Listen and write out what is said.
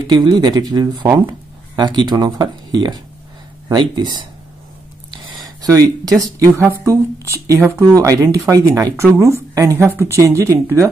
That it will form a ketone over here like this. So just you have to identify the nitro group and you have to change it into the